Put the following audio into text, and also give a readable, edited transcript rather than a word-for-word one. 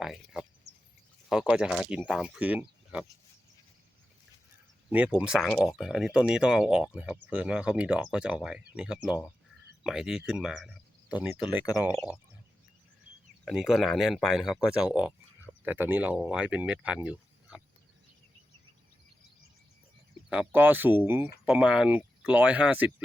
ไปครับ เขาก็จะหากินตามพื้นนะครับ นี่ผมสางออกนะอันนี้ต้นนี้ต้องเอาออกนะครับเพิ่นว่าเขามีดอกก็จะเอาไว้นี่ครับหน่อใหม่ที่ขึ้นมานะครับต้นนี้ต้นเล็กก็ต้องเอาออก อันนี้ก็หนาแน่นไปนะครับ ก็จะเอาออกครับแต่ตอนนี้เราไว้เป็นเม็ดพันธุ์อยู่ครับ ครับก็สูงประมาณ150